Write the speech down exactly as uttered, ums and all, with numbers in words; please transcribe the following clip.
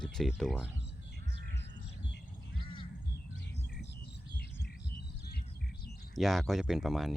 สิบสี่ ตัว หญ้าก็จะเป็นประมาณ